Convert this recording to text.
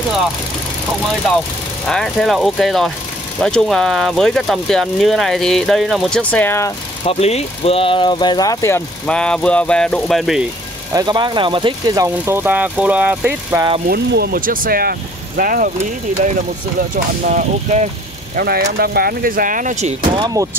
Thừa, không hơi dầu. Đấy, thế là ok rồi. Nói chung là với cái tầm tiền như này thì đây là một chiếc xe hợp lý, vừa về giá tiền mà vừa về độ bền bỉ. Đấy, các bác nào mà thích cái dòng Toyota Corolla Altis và muốn mua một chiếc xe giá hợp lý thì đây là một sự lựa chọn ok. Em này em đang bán cái giá nó chỉ có